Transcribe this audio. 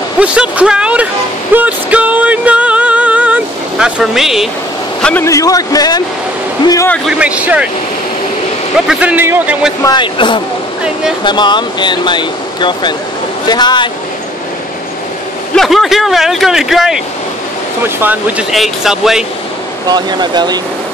What's up, crowd? What's going on? As for me, I'm in New York, man. New York, look at my shirt. Representing New York, I'm with my mom and my girlfriend. Say hi. Yeah, we're here, man. It's gonna be great. So much fun. We just ate Subway. It's all here in my belly.